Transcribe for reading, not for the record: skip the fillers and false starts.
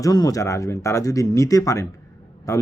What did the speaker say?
প্রজন্ম যারা আসবেন তারা যদি নিতে পারেন, তাহলে।